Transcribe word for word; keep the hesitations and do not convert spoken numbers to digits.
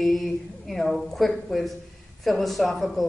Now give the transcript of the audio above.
You know, quick with philosophical.